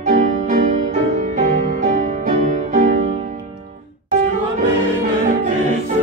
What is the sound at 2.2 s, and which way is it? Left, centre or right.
Music, right.